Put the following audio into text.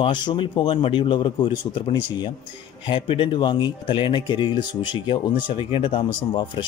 വാഷ്റൂമിൽ പോകാൻ മടിയുള്ളവർക്ക് ഒരു സൂത്രപ്പണി ചെയ്യാം. ഹാപ്പിഡെന്റ് വാങ്ങി തലയണയ്ക്കരികിൽ സൂക്ഷിക്കുക. ഒന്ന് ചവയ്ക്കേണ്ട താമസം വാ ഫ്രഷ്.